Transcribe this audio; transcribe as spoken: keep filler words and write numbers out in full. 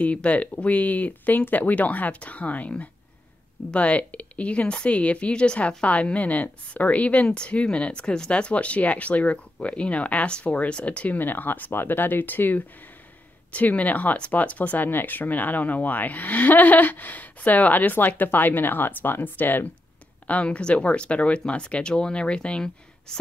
But we think that we don't have time. But you can see if you just have five minutes or even two minutes, 'cause that's what she actually, requ-, you know, asked for is a two minute hotspot. But I do two two minute hotspots plus add an extra minute. I don't know why. So I just like the five minute hotspot instead, um, 'cause it works better with my schedule and everything.